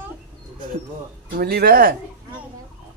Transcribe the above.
তুমি লিবে?